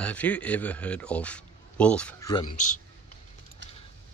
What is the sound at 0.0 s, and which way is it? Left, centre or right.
A man's voice, centre.